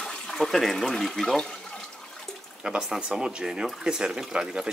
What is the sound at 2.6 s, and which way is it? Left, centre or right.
A man's voice, centre.